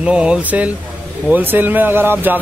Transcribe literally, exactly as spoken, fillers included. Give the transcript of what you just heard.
No wholesale. Wholesale में अगर आप ज़्यादा।